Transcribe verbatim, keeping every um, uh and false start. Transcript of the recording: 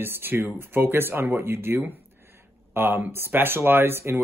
Is to focus on what you do, um, specialize in what